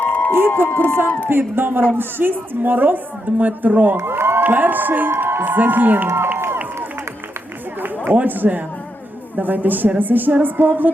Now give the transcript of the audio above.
І конкурсант під номером 6 Мороз Дмитро. Перший загін. Отже, давайте ще раз і ще раз поаплодуємо.